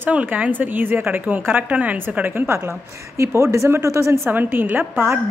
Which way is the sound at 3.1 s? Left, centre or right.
Right.